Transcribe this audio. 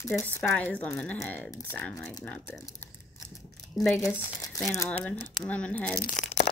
despise Lemonheads. I'm like not the biggest fan of Lemonheads.